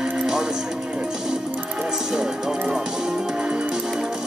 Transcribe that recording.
Harvesting units. Yes, sir. No problem.